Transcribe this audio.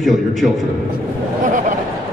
Kill your children.